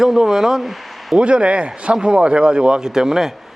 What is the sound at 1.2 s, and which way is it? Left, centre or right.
Speech, right.